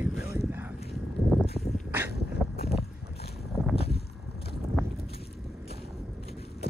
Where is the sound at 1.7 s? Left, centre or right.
Centre.